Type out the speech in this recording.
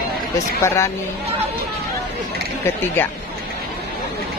Pesparani ketiga.